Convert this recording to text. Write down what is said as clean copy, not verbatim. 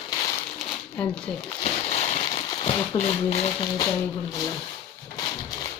And 6. Hopefully video.